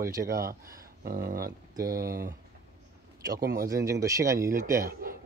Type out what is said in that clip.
제가 조금 어느 정도 시간이 있을 때.